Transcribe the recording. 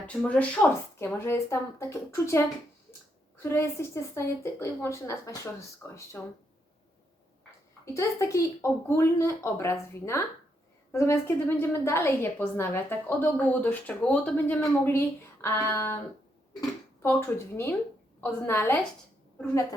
Czy może szorstkie, może jest tam takie uczucie, które jesteście w stanie tylko i wyłącznie nazwać szorstkością. I to jest taki ogólny obraz wina. Natomiast kiedy będziemy dalej je poznawać, tak od ogółu do szczegółu, to będziemy mogli poczuć w nim, odnaleźć różne